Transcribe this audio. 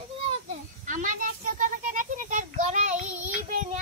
আমাদের একটা તો નથી ને તાર ગણા ઈ બેન.